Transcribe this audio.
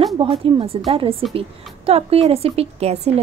बहुत ही मज़ेदार रेसिपी। तो आपको ये रेसिपी कैसे लगी?